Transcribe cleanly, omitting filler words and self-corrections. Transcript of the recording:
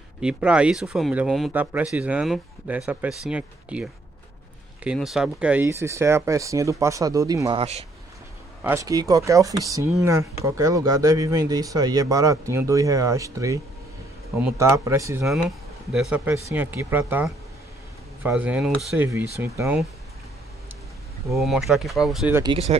E para isso, família, vamos estar precisando dessa pecinha aqui, ó. Quem não sabe o que é isso, isso é a pecinha do passador de marcha. Acho que qualquer oficina, qualquer lugar deve vender isso aí, é baratinho, R$ 2, 3. Vamos estar precisando dessa pecinha aqui para estar fazendo o serviço. Então, vou mostrar aqui para vocês aqui que